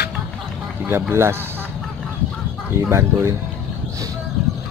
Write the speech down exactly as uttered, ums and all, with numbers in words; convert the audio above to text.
tiga belas dibantuin.